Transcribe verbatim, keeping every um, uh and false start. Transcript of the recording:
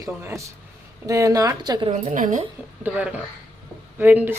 இந்த நாட்டு சக்கரை வந்து நான் இது பாருங்க ரெண்டு.